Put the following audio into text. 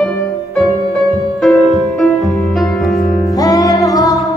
Elle